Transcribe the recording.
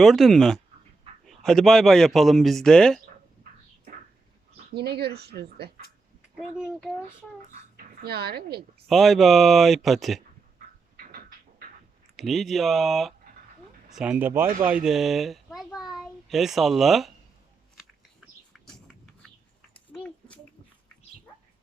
Gördün mü? Hadi bay bay yapalım biz de. Yine görüşürüz de. Benim görüşürüz. Yarın geliriz. Bay bay Pati. Lidya. Sen de bay bay de. Bay bay. El salla. Bir.